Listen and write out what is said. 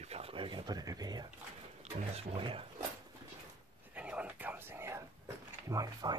Card. Where are we going to put it? Over here? On this wall here. Anyone that comes in here, you might find.